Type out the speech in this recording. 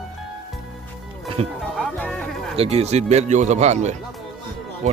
ตะกี้ซิดเบ็ดอยู่สะพานเว้ย